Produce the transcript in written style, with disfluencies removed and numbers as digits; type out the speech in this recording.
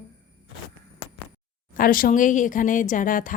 কারোর সঙ্গেই এখানে যারা।